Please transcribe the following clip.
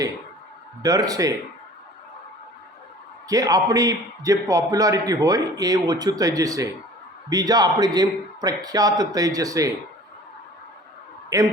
ડર છે કે આપણી જે પોપ્યુલારિટી હોય એ ઓછું થઈ જશે, બીજા આપણી જેમ પ્રખ્યાત થઈ જશે એમ.